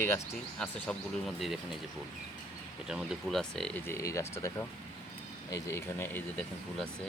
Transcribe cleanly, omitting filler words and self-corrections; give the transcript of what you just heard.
এই গাছটি আছে সবগুলোর মধ্যেই দেখেন এই যে ফুল, এটার মধ্যে ফুল আছে। এই যে এই গাছটা দেখো, এই যে এখানে এই যে দেখেন ফুল আছে।